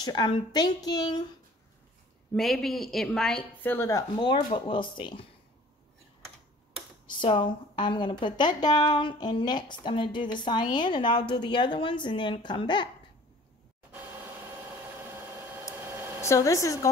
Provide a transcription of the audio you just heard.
I'm thinking maybe it might fill it up more, but we'll see. So I'm going to put that down, and next I'm going to do the cyan, and I'll do the other ones and then come back. So this is